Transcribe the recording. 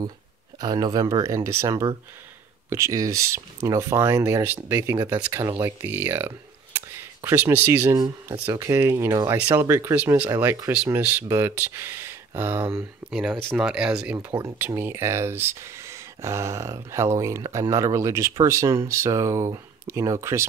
November and December, which is, you know, fine. They understand, they think that that's kind of like the Christmas season. That's okay. You know, I celebrate Christmas. I like Christmas, but you know, it's not as important to me as Halloween. I'm not a religious person, so, you know, Christmas.